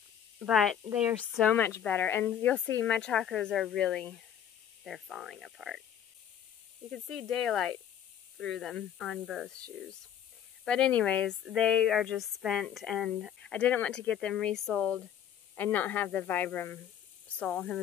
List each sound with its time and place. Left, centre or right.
0.5 s speech: centre
0.9 s speech: right
2.0 s speech: left
2.5 s speech: centre
4.8 s speech: centre
7.1 s speech: centre
9.5 s speech: centre
11.5 s speech: centre
13.5 s speech: left; by 14.9 s centre
15.5 s speech: left
17.5 s speech: centre